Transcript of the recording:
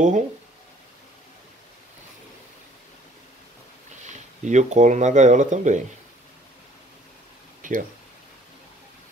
E eu colo na gaiola também. Aqui, ó.